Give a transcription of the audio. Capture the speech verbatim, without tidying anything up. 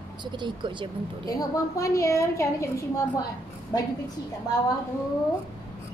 So kita ikut je bentuk dia. Tengok puan-puan ya, macam mana Cikgu Shima buat baju kecil kat bawah tu.